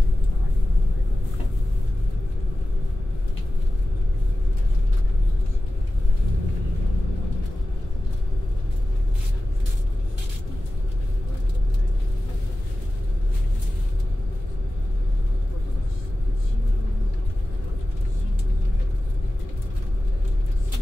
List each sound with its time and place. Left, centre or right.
6.2 s vehicle: left